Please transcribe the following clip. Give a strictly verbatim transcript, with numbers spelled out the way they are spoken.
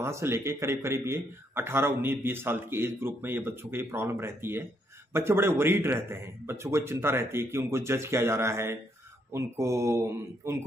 वहाँ से लेके करीब करीब ये अठारह उन्नीस बीस साल की एज ग्रुप में ये बच्चों को ये प्रॉब्लम रहती है। बच्चे बड़े वरीड रहते हैं, बच्चों को चिंता रहती है कि उनको जज किया जा रहा है, उनको उनको।